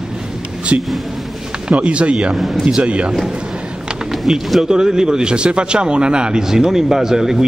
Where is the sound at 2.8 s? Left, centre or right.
Right.